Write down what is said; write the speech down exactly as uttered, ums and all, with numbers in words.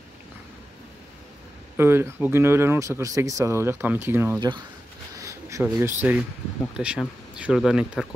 Öyle, bugün öğlen olursa kırk sekiz saat olacak. Tam iki gün olacak. Şöyle göstereyim. Muhteşem. Şurada nektar.